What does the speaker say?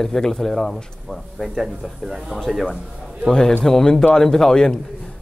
Merecía que lo celebráramos. Bueno, 20 añitos, ¿qué tal? ¿Cómo se llevan? Pues de momento han empezado bien.